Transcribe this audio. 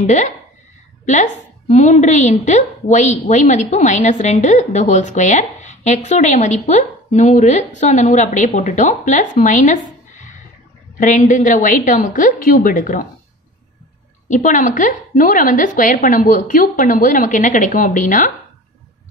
2 plus 3 into Y, Y மதிப்பு minus 2 the whole square, எக்ஸோடைய மதிப்பு 100. So அந்த 100 அப்படியே போட்டுட்டோம். ப்ளஸ் மைனஸ் 2ங்கிற ஒய் டேர்முக்கு கியூப் எடுக்கிறோம். இப்போ நமக்கு 100 வந்து ஸ்கொயர் பண்ணும்போது, கியூப் பண்ணும்போது நமக்கு என்ன கிடைக்கும் அப்படின்னா